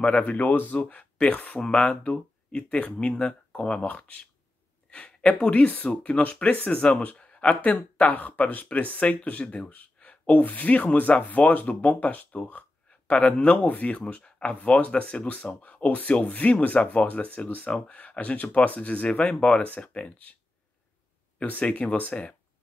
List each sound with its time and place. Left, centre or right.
0.1 s speech: left
1.6 s speech: left
4.9 s a sound: left
5.4 s speech: left
8.1 s speech: left
21.5 s speech: left